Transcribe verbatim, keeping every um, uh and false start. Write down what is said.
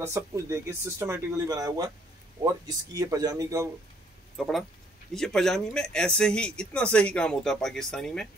सब कुछ दे के सिस्टमेटिकली बनाया हुआ है। और इसकी ये पजामी का कपड़ा, नीचे पजामी में ऐसे ही इतना सही काम होता है पाकिस्तानी में।